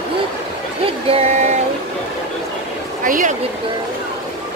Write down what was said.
Good, good girl. Are you a good girl?